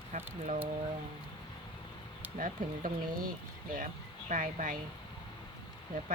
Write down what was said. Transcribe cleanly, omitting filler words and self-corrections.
พับลง แล้วถึงตรงนี้เหลือปลายใบ เหลือปล